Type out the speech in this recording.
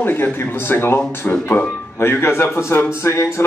Get people to sing along to it, but are you guys up for some singing tonight?